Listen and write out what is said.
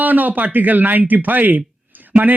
of Article 95, মানে।